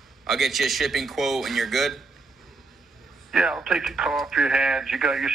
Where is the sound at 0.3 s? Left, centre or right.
Centre.